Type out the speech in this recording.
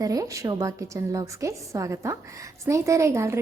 Shobha kitchen ವ್ಲಾಗ್ಸ್ಗೆ ಸ್ವಾಗತ. ಸ್ನೇಹಿತರೆ, ಈಗ ಆಲ್ರೆಡಿ.